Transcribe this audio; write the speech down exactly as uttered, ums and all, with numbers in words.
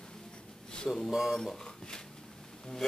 Sir Mamach.